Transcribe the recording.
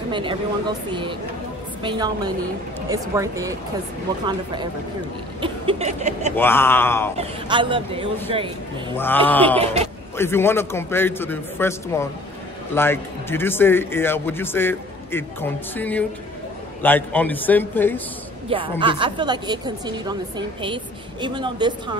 Recommend everyone go see it. Spend y'all money. It's worth it because Wakanda forever, period. Wow. I loved it. It was great. Wow. If you want to compare it to the first one, like, did you say, would you say it continued like on the same pace? Yeah, I feel like it continued on the same pace, even though this time